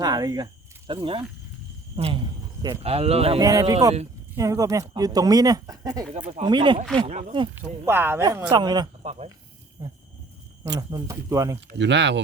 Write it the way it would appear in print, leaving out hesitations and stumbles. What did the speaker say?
หาอะไรอีกอะฉันอย่างเงี้ย นี่เสร็จ อร่อย เนี่ยพี่กบเนี่ยพี่กบเนี่ยอยู่ตรงมีเนี่ย ตรงมีเนี่ยนี่ ถุงป่าแม่ง ส่องอยู่นะ นั่นน่ะนั่นอีกตัวหนึ่ง อยู่หน้าผม